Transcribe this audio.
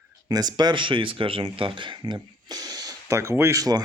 Не з першої, скажімо так, не так вийшло.